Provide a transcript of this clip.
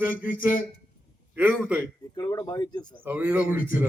చేతికి ఇచ్చే ఏడు ఉంటాయి. ఇక్కడ కూడా బాగా ఇచ్చారు సార్. అవి ఈడ కూడా ఇచ్చిరా.